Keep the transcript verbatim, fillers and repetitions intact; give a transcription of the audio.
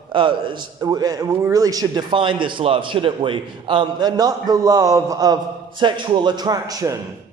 Uh, we really should define this love, shouldn't we? Um, not the love of sexual attraction.